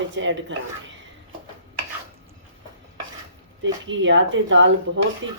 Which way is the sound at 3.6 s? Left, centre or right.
Right.